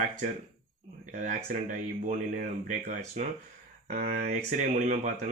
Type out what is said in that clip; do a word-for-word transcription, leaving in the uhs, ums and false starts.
Fracture, accident ஆகி phone break ஆயிடுச்சுன்னா x ray மூலிமா பார்த்தோன்னா.